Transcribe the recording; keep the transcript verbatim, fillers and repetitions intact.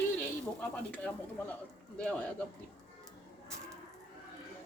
এই বোকা পানি কায়া মধুমালা দেওয়া হয়ে যাবে।